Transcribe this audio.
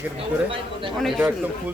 ভিতরে এটা একদম অনেক সুন্দর। ফুল।